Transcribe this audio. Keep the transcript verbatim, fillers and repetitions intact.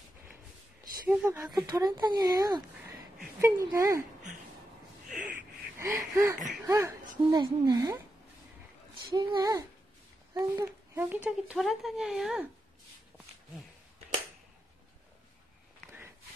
지우가 마구 돌아다녀요. 스푼이가. 아, 아, 신나, 신나. 지우가 방금 여기저기 돌아다녀요.